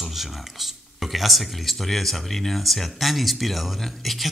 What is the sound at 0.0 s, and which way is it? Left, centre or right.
Speech, centre.